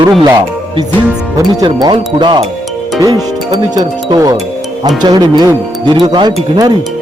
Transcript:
शोरूमला. Cuisines furniture mall, Kudal, best furniture store. आमच्याकडे मिळेल दीर्घकाळ टिकणारी.